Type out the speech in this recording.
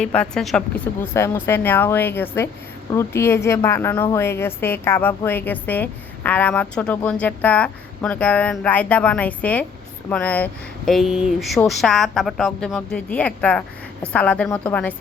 পাচ্ছেন সব কিছু গুছায় মুছায় নেওয়া হয়ে গেছে। রুটি এই যে বানানো হয়ে গেছে, কাবাব হয়ে গেছে। আর আমার ছোট বোন যেটা মনে করেন রায়তা বানাইছে, মানে এই শসা তারপর টক দই মক দই দিয়ে একটা সালাদের মতো বানাইছে।